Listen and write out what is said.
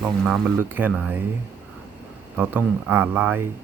ร่องน้ำมันลึกแค่ไหน เราต้องอ่านลาย